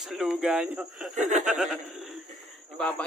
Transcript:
Luga nyo. Ipapa.